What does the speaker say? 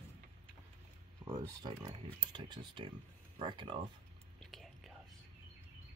Well, this thing right here just takes this damn bracket off. You can't cuss.